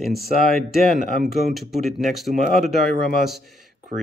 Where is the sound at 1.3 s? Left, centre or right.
Centre.